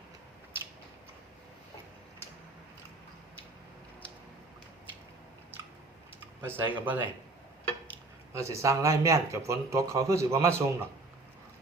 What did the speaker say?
ไปใส่กับบ่ได้ ว่าสิสร้างไล่แม่นกับฝนตกเขาคือสิบ่มาส่งดอก